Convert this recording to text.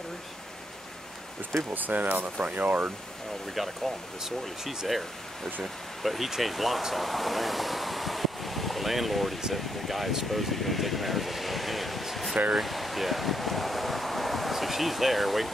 There's people standing out in the front yard. Oh, we got to call him disorderly. She's there. Is she? But he changed locks on the landlord. The landlord is that the guy is supposedly going to take matters in his own hands. Terry? Yeah. So she's there waiting.